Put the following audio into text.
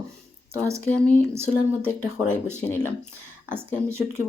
তো আজকে আমি চুলার মধ্যে একটা কড়াই বসিয়ে নিলাম। আজকে আমি শুটকি।